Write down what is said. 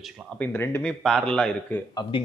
வச்சுக்கலாம். அப்போ இந்த ரெண்டுமே பேரலாக இருக்குது.